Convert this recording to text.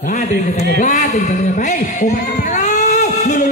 Latih kita baik. Umpan.